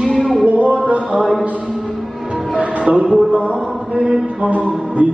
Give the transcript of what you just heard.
我的爱情，等不到天长地。